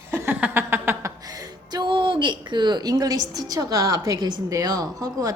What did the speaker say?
저기 그 English teacher가 앞에 계신데요. 허그와.